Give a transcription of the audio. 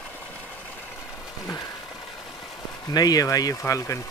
नहीं है भाई ये फाल्कन।